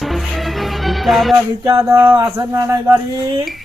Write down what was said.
ভিক্ষা দাও, ভিক্ষা দাও, আছেন না নাই বাড়ি?